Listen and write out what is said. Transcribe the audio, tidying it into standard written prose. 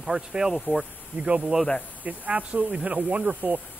Parts fail before you go below that. It's absolutely been a wonderful